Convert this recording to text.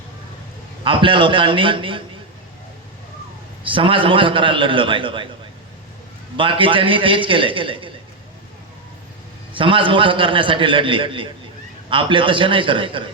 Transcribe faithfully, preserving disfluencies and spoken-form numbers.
आपल्या लोकांनी समाज मोठा करायला लढलं पाहिजे. बाकीच्यांनी तेच केलंय, समाज मोठा करण्यासाठी लढले. आपले तसे नाही करत.